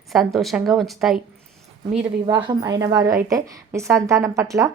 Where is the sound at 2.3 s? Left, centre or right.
Centre.